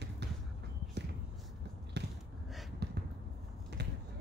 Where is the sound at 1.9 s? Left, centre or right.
Right.